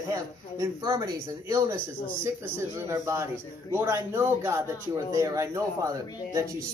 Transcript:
Have infirmities and illnesses and sicknesses in their bodies. Lord, I know, God, that you are there. I know, Father, that you